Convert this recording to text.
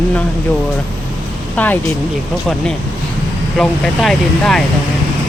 เนาะอยู่ ใต้ดินอีกทุกคนเนี่ย ลงไปใต้ดินได้ตรงนี้